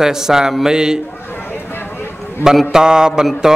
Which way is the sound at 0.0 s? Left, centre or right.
Centre.